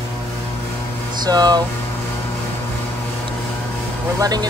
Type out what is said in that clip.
So we're letting it